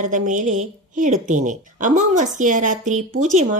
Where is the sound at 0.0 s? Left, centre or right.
Right.